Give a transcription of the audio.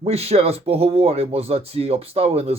Ми ще раз поговоримо за ці обставини.